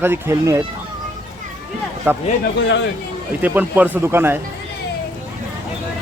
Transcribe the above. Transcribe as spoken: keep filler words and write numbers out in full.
प्रकारची खेळणी आहेत. आता इथे पण पर्स दुकान आहे.